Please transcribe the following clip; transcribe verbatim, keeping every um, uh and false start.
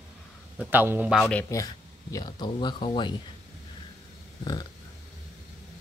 Cái tông cũng bao đẹp nha. Giờ tối quá khó quay. Đó.